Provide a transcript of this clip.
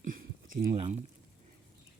กิ่งหลัง